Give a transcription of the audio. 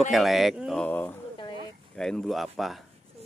Kelek. Oh. Kirain bulu apa?